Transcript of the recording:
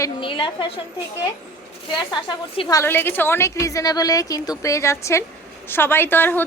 নীলা fashion থেকে। Viewers, আশা করছি ভালো লেগেছে। অনেক রিজনেবলে কিন্তু পেয়ে যাচ্ছেন। সবাই তো আর।